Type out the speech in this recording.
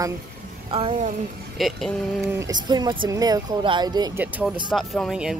It's pretty much a miracle that I didn't get told to stop filming and